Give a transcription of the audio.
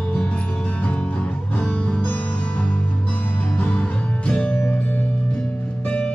(no speech)